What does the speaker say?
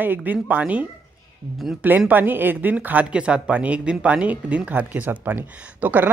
एक दिन पानी, प्लेन पानी, एक दिन खाद के साथ पानी, एक दिन पानी, एक दिन खाद के साथ पानी। तो करना।